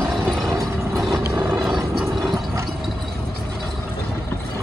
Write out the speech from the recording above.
(no speech)